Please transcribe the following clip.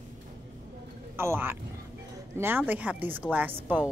A lot. Now they have these glass bowls.